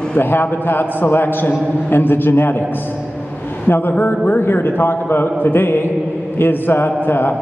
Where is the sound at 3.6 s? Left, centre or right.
Left.